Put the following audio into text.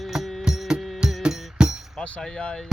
পাশাইয়া।